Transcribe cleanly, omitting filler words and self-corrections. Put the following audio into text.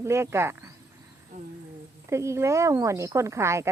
เลขอะ ถึกอีกแล้วงวดนี้คนขายก็